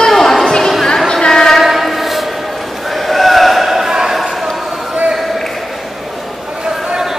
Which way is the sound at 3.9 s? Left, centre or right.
Right.